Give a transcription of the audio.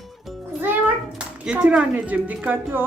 Kuzeye bak. Getir anneciğim, dikkatli ol.